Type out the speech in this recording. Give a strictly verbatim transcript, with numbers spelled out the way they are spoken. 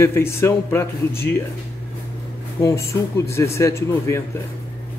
Refeição, prato do dia, com suco dezessete reais e noventa centavos.